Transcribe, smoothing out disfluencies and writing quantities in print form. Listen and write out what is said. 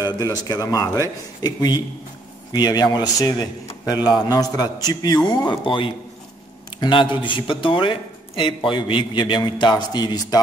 della scheda madre, e qui abbiamo la sede per la nostra CPU, e poi un altro dissipatore, e poi qui abbiamo i tasti di start.